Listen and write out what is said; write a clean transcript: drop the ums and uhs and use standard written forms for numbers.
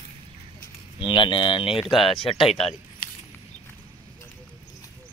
ఇంకా నీట్గా సెట్ అవుతుంది.